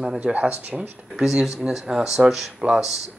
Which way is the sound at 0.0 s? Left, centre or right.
Right.